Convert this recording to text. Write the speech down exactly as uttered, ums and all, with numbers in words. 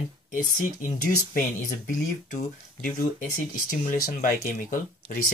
Acid induced pain is believed to due to acid stimulation by chemical receptor.